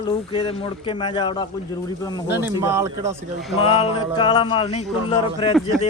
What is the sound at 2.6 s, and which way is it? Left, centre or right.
Speech, centre.